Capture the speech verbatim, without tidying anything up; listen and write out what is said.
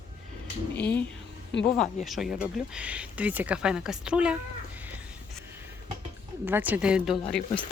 І буває, що я роблю. Дивіться, яка файна каструля. двадцять дев'ять доларів. Ось.